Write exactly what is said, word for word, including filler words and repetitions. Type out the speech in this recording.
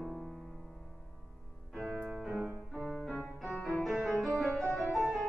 (no speech)